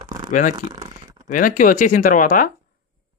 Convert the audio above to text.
వెనక్కి వచ్చేసిన తర్వాత.